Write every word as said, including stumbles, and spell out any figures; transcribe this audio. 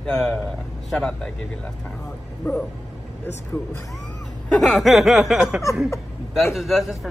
Uh, shout out that I gave you last time. Uh, bro, it's cool. That's just that's just for.